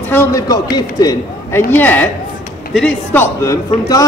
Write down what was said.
Town they've got Gifton, and yet, did it stop them from